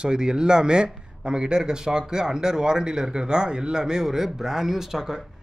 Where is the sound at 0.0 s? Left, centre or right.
Right.